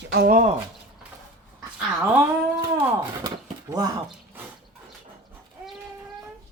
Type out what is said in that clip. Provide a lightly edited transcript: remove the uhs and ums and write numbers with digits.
Wow.